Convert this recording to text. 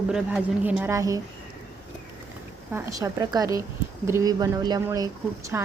खोबरं भाजून घेणार आहे. अशा प्रकारे ग्रेव्ही बनवल्यामुळे खूप छान.